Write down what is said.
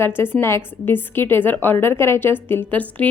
प्रकारचे स्नॅक्स, बिस्किटे जर ऑर्डर करायचे असतील तर स्क्रीन.